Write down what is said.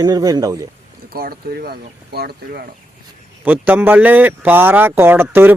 അതിനൊരു പേരുണ്ടാവൂലേ? കോടത്തൂര് ഭാഗം, കോടത്തൂര് വേണം. പുത്തൻപള്ളി പാറ കോടത്തൂർ.